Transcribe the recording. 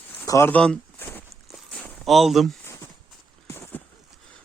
Kardan aldım.